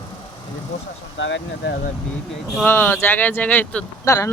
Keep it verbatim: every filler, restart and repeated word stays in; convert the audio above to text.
এই যে প্রশাসন জায়গায় নিয়ে দেখা যায় ভিআইপি। ও, জায়গায় জায়গায় তো দাঁড়ানো।